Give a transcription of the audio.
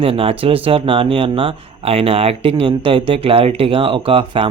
Natural star Nani అన్న ఆయన acting ఎంత అయితే క్లారిటీగా ఒక.